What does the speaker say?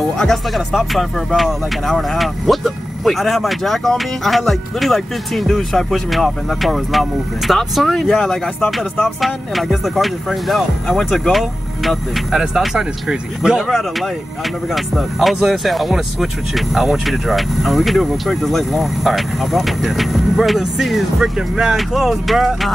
I got stuck at a stop sign for about like an hour and a half. What the? Wait. I didn't have my jack on me. I had like literally like 15 dudes try pushing me off and that car was not moving. Stop sign? Yeah, like I stopped at a stop sign and I guess the car just framed out. I went to go, nothing. At a stop sign is crazy. But never at a light. I've never got stuck. I was gonna say, I want to switch with you. I want you to drive. I mean, we can do it real quick. This light's long. All right. How about? Yeah. Bro, the C is freaking mad close, bro.